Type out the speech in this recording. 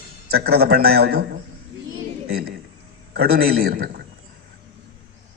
ಚಕ್ರದ ಬಣ್ಣ ಯಾವುದು? ನೀಲಿ, ಕಡು ನೀಲಿ ಇರಬೇಕು.